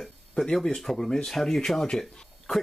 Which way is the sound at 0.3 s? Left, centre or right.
Centre.